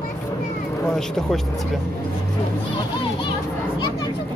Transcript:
Вон, она что-то хочет от тебя.